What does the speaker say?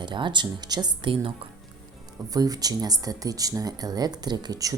Заряджених частинок. Вивчення статичної електрики.